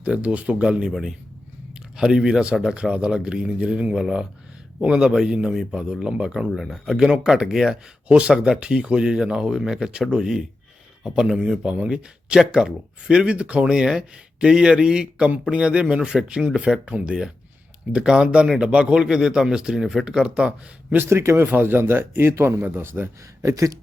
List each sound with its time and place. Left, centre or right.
0.0 s speech: right
0.9 s a man's voice: centre
8.0 s speech: right
8.3 s speech: centre
20.9 s speech: right
21.4 s speech: right
23.4 s speech: right